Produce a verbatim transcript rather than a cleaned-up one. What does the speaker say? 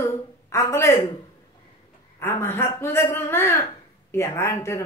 అందలేదు. ఆ మహాత్ముల దగ్గర ఉన్న ఎలా అంటే.